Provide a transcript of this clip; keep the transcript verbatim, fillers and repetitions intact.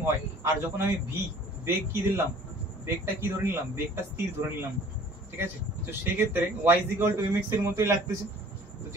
হয়। আর যখন আমি ভি বেগ কি দিলাম, বেগটা কি ধরে নিলাম, বেগটা স্থির ধরে নিলাম, ঠিক আছে? তো সেক্ষেত্রে y is equal to mx এর মতোই লাগতেছে। তো।